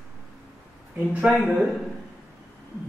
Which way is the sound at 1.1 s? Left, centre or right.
Centre.